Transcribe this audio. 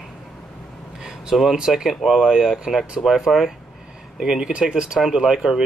So 1 second while I connect to Wi-Fi. Again, you can take this time to like our video.